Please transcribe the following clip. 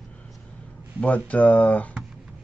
But